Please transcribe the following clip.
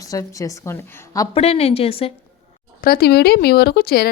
Subscribe చేసుకోండి. అప్పుడే నేను చేసే ప్రతి వీడియో మీ వరకు చేరే.